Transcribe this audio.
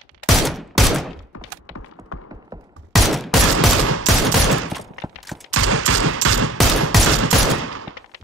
(no speech)